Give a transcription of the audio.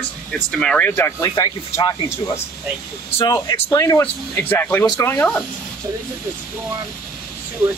It's Demario Dunkley. Thank you for talking to us. Thank you. So explain to us exactly what's going on. So this is a storm sewer.